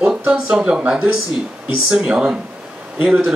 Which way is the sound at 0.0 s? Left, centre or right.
Centre.